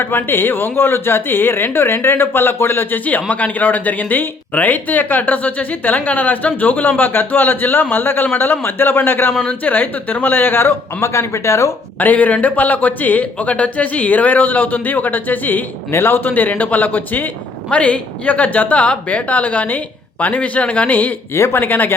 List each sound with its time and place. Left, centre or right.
0.0 s speech: left
3.1 s speech: left
11.9 s speech: left
15.9 s speech: left
16.3 s speech: left
17.7 s speech: left
21.3 s speech: left